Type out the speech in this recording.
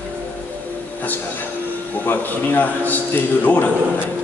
確かここは君が知っているローランではない。